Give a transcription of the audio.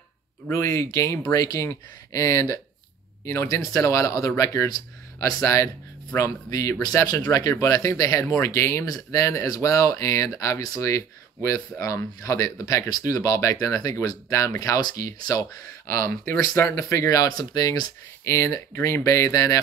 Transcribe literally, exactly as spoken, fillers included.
Really game-breaking and, you know, didn't set a lot of other records aside from the receptions record, but I think they had more games then as well, and obviously with um, how they, the Packers threw the ball back then, I think it was Don Majkowski, so um, they were starting to figure out some things in Green Bay then.